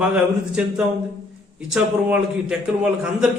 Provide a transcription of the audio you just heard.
బాగా అభివృద్ధి చెందుతూ ఉంది. ఇచ్చాపురం వాళ్ళకి, టెక్కలి వాళ్ళకి అందరికీ.